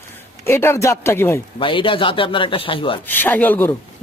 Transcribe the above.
এটার জাতটা কি ভাই? ভাই, এটা যাতে আপনার একটা শাহিওয়াল। শাহিওয়াল গরু।